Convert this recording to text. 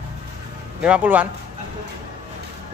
50-an.